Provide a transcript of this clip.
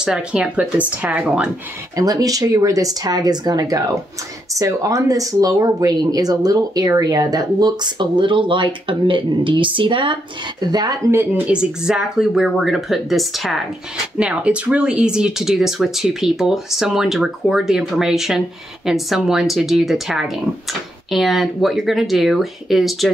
That I can't put this tag on. And let me show you where this tag is going to go. So on this lower wing is a little area that looks a little like a mitten. Do you see that? That mitten is exactly where we're going to put this tag. Now, it's really easy to do this with two people, someone to record the information and someone to do the tagging. And what you're going to do is just